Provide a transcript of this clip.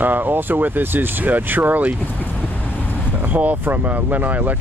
Also with us is Charlie Hall from Lenai